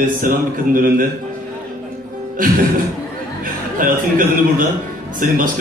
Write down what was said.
Seven bir kadın önünde. Hayatımın kadını burada. Sayın Başkan.